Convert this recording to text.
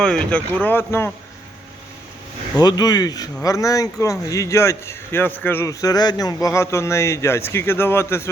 Акуратно, годують гарненько, їдять, я скажу, в середньому, багато не їдять. Скільки давати?